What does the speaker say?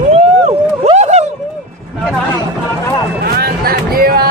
Mantap jiwa.